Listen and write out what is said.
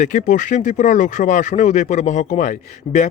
রেখে পশ্চিম ত্রিপুরা লোকসভা আসনে উদয়পুর মহকুমায়।